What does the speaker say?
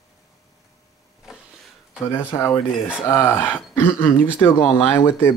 So that's how it is. You can still go online with it,